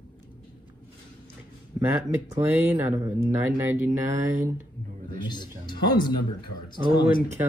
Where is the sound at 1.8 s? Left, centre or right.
Centre.